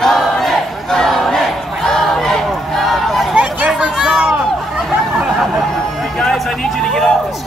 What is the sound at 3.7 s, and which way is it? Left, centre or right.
Chatter, centre.